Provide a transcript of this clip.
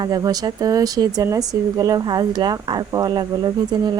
মাজা ঘষা, তো সেই জন্য চিপসগুলো ভাজলাম আর করলাগুলো ভেজে নিলাম।